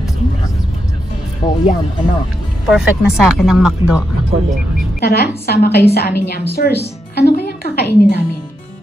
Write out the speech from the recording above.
Oh, yum, ano? Perfect na sa akin ang McDo. Ako din. Tara, sama kayo sa amin, Yamsters. Ano kayang kakainin namin?